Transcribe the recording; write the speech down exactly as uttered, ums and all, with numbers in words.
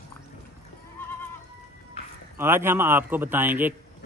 आज हम आपको बताएंगे।